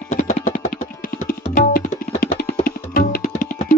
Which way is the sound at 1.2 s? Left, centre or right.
Left.